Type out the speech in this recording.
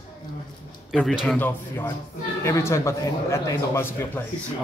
Every turn. Every turn, but at the end of most of your plays.